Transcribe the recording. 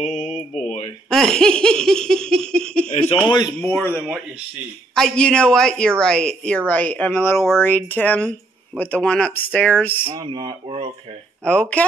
Oh boy. It's always more than what you see. You know what? You're right. You're right. I'm a little worried, Tim, with the one upstairs. I'm not. We're okay. Okay.